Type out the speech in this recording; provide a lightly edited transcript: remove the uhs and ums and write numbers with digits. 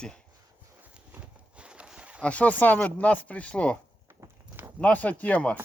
А що саме до нас прийшло? Наша тема.